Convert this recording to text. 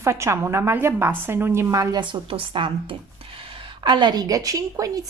Facciamo una maglia bassa in ogni maglia sottostante. Alla riga 5 iniziamo.